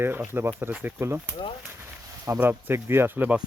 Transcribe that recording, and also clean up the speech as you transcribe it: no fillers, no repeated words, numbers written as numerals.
আসলে বাচ্চাটা চেক করলো, আমরা চেক দিয়ে আসলে বাচ্চা।